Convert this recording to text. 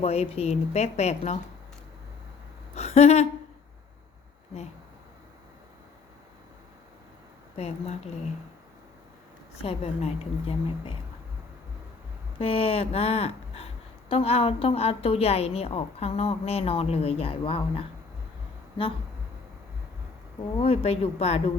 บ่ FC นี่แปลกๆ เนาะ นี่ แปลกมากเลย ใส่แบบไหนถึงจะไม่แปลก แปลกอ่ะ ต้องเอาตัวใหญ่นี่ออกข้างนอกแน่นอนเลย ยายว่านะ เนาะ โอ้ย ไปอยู่ป่าดู